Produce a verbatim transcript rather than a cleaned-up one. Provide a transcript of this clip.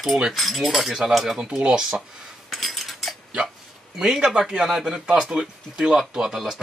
Tuli, muutakin sälää sieltä on tulossa. Ja minkä takia näitä nyt taas tuli tilattua tällaista?